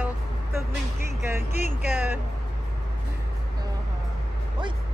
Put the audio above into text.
Tuk ning king kơ, king kơ. Ôi.